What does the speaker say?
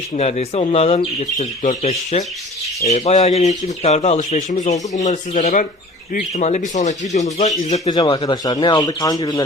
Neredeyse onlardan getirdik 4-5 şişe. Bayağı yine yüklü miktarda alışverişimiz oldu. Bunları sizlere ben büyük ihtimalle bir sonraki videomuzda izleteceğim arkadaşlar. Ne aldık, hangi ürünleri.